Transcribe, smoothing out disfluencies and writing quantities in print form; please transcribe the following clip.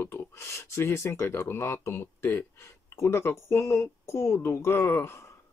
と水平旋回だろうなと思って、だからここのコードが、